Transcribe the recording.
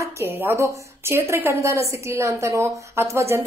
ಯಾಕೆ? ಯಾವುದೋ ಕ್ಷೇತ್ರಕ್ಕೆ ಅನುದಾನ ಸಿಕ್ಲಿಲ್ಲ ಅಂತನೋ ಅಥವಾ ಜನರ.